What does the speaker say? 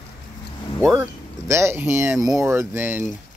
Work that hand more than